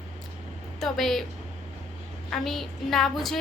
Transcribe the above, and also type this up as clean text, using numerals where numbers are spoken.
তবে আমি না বুঝে।